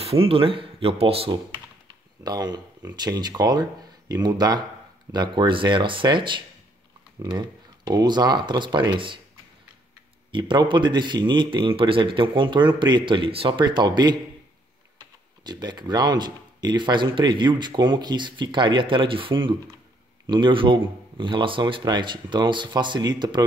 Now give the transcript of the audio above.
Fundo, né? Eu posso dar um change color e mudar da cor 0 a 7, né? Ou usar a transparência. E para eu poder definir, tem, por exemplo, tem um contorno preto ali. Se eu apertar o B de background, ele faz um preview de como que ficaria a tela de fundo no meu jogo em relação ao sprite. Então isso facilita para